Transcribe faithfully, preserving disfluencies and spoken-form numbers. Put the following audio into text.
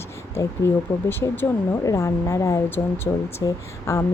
তাই গৃহপ্রবেশের জন্য রান্নার আয়োজন চলছে। আমি।